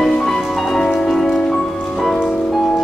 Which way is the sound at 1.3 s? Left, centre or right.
Left.